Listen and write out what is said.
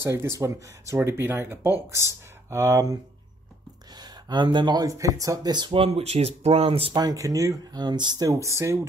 So this one has already been out of the box. And then I've picked up this one, which is brand spanking new and still sealed.